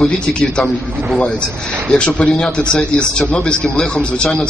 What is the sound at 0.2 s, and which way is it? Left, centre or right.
Speech, centre.